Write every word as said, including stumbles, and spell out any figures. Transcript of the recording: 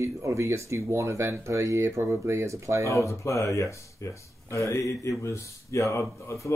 Oliver, you get to do one event per year probably as a player. Oh, as a player, yes, yes. Uh, it, it was, yeah, I, I, for the